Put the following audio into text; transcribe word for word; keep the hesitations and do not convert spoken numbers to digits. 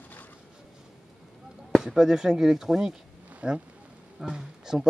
C'est pas des flingues électroniques, hein. Ah. Ils sont pas.